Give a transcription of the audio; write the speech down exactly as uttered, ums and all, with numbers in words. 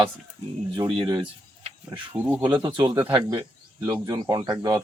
জড়িয়ে রয়েছে। মানে শুরু হলে তো চলতে থাকবে, লোকজন কন্ট্যাক্ট দেওয়া।